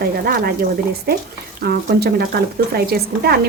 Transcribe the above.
కదా, అలాగే వదిలేస్తే కొంచెం ఇలా కలుపుతూ ఫ్రై చేసుకుంటే అన్ని.